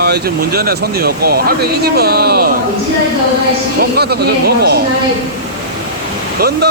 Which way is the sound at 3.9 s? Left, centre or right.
Right.